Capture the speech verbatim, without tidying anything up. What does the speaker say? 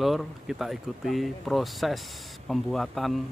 Lur, kita ikuti proses pembuatan.